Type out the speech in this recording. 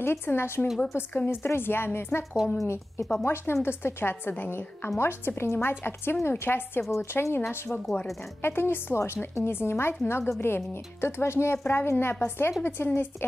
Делиться нашими выпусками с друзьями, знакомыми и помочь нам достучаться до них. А можете принимать активное участие в улучшении нашего города. Это несложно и не занимает много времени. Тут важнее правильная последовательность и